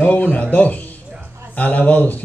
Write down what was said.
No una, dos. Alabado.